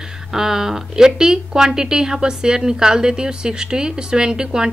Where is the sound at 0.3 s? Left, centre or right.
Centre.